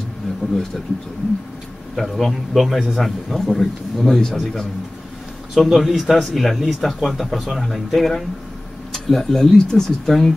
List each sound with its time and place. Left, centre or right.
0.4 s speech: left
2.0 s a man's voice: centre
5.5 s a man's voice: centre